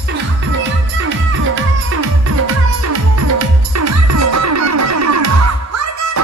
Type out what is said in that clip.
(no speech)